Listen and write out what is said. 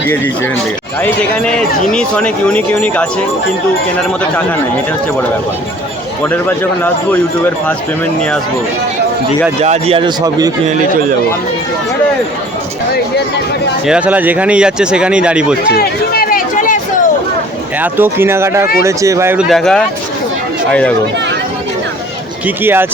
দিয়ে দিয়েছি এখান থেকে। গাইস, এখানে জিনিস অনেক ইউনিক ইউনিক আছে, কিন্তু কেনার মতো টাকা নাই, এটা হচ্ছে বড় ব্যাপার। পরের বার যখন আসবো, ইউটিউবের ফার্স্ট পেমেন্ট নিয়ে আসবো, দীঘার যা যা আছে সব কিছু কিনে নিয়ে চলে যাবো। এরা শালা যেখানেই যাচ্ছে সেখানেই দাঁড়িয়ে পড়ছে। এত কেনাকাটা করেছে ভাই, একটু দেখা। আরে দেখো কি কি আছে।